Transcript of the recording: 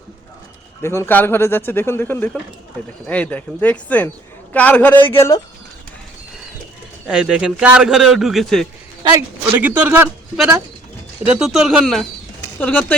দেখুন কার ঘরে যাচ্ছে, দেখুন দেখুন দেখুন, এই দেখেন, এই দেখেন, দেখছেন কার ঘরে গেল? এই দেখেন কার ঘরে ও ঢুকেছে। এই ওটা কি তোর ঘর বেটা? এটা তো তোর ঘর না, তোর ঘর তো।